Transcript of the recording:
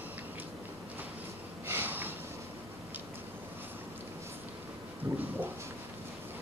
No.